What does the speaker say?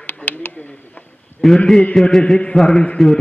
20-26 service to.